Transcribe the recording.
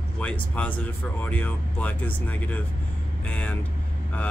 White is positive for audio, black is negative, and